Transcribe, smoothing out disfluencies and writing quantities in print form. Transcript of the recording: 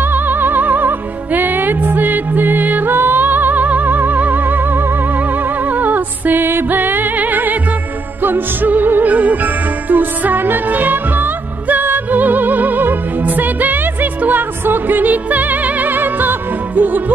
Etc. C'est bête comme chou, tout ça ne tient pas debout. C'est des histoires sans queue ni tête pour.